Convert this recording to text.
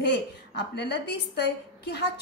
आपल्याला दिसतंय की हा.